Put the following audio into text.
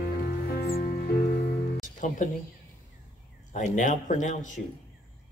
Company, I now pronounce you.